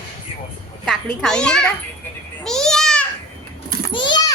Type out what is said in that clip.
કાકડી ખાવી નહીં બેટા?